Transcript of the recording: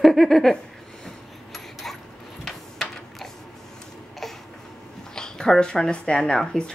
Carter's trying to stand now. He's